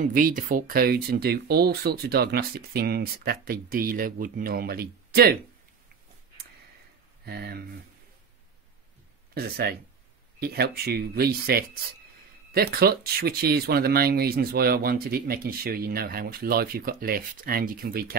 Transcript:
Read the fault codes and do all sorts of diagnostic things that the dealer would normally do. As I say, it helps you reset the clutch, which is one of the main reasons why I wanted it, making sure you know how much life you've got left and you can recalibrate.